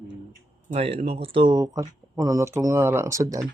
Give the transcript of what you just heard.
Ngayo naman ko to, kung ano to nga ara ang sud-an.